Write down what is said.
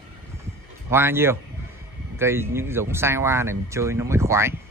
Hoa nhiều. Cây những giống sai hoa này mình chơi nó mới khoái.